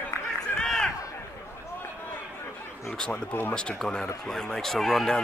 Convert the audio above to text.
It looks like the ball must have gone out of play. Makes a run down